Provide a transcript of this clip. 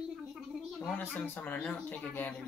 If you want to send someone a note, take a gander.